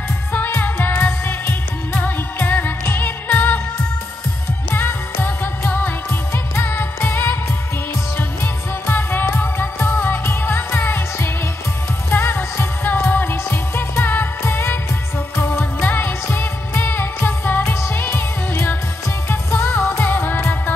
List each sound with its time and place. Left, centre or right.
0.3 s music: left
2.0 s music of asia: left
4.6 s music: left
15.6 s music: left
16.0 s music: left